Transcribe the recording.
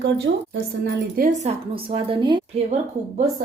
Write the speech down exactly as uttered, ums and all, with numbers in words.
કરજો. લસણના લીધે શાકનો સ્વાદ અને ફ્લેવર ખૂબ જ.